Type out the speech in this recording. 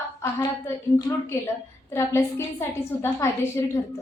आहारात इन्क्लूड केलं तर आपल्या स्किनसाठी सुद्धा फायदेशीर ठरतं.